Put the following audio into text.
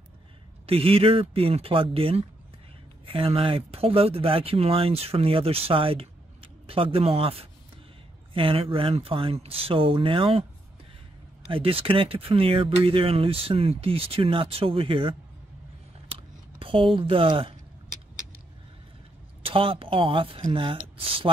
The heater being plugged in, and I pulled out the vacuum lines from the other side, plugged them off, and it ran fine. So now I disconnect it from the Airebreather and loosen these two nuts over here. Pull the top off, and that